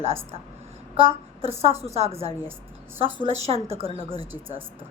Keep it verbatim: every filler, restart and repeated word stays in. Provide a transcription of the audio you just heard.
असता का? तर सासूच आगजाळी असते, सासूला शांत करणं गरजेचं असतं.